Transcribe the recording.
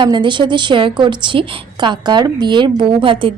আপনাদের সাথে শেয়ার করছি কাকার বিয়ের বউ ভাতের।